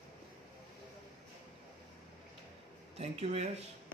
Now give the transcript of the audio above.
Thank you viewers.